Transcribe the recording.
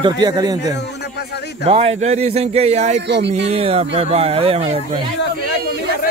Tortilla caliente. Va, entonces dicen que ya hay comida, pues vaya, déjame después.